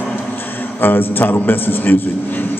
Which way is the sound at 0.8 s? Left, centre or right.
Left.